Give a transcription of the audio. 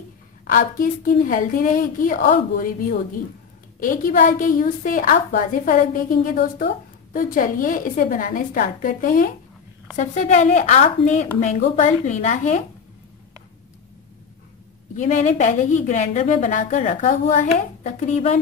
आपकी skin healthy रहेगी और गोरी भी होगी। एक ही बार के यूज़ से आप वाज़ेह फ़र्क देखेंगे दोस्तों। तो चलिए इसे बनाना स्टार्ट करते हैं। सबसे पहले आपने मैंगो पल्प लेना है। ये मैंने पहले ही ग्राइंडर में बनाकर रखा हुआ है। तकरीबन